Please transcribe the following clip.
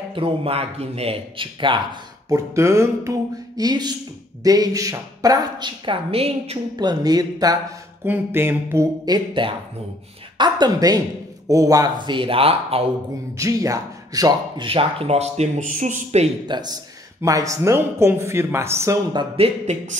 Eletromagnética. Portanto, isto deixa praticamente um planeta com tempo eterno. Há também, ou haverá algum dia, já que nós temos suspeitas, mas não confirmação da detecção